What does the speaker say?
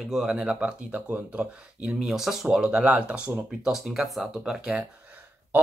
Rigore nella partita contro il mio Sassuolo, dall'altra sono piuttosto incazzato perché ho